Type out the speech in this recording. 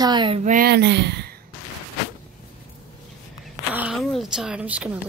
Tired, man. I'm really tired. I'm just gonna